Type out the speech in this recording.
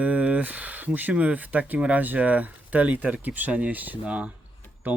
Musimy w takim razie te literki przenieść na tą.